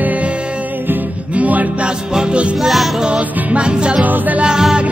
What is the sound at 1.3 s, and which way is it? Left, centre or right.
Music, right.